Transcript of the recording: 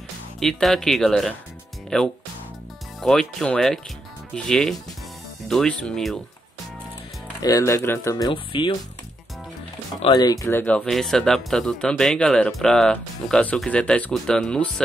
E tá aqui, galera. É o Koitionek G2000. É alegrando também o fio. Olha aí que legal, vem esse adaptador também, galera, pra, no caso, se eu quiser estar escutando no